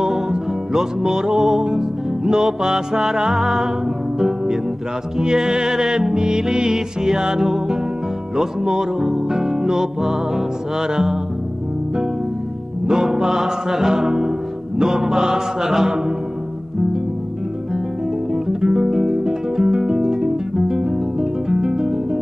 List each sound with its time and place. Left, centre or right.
0.3 s music: centre
5.2 s music: right
12.8 s music: centre
18.3 s guitar: centre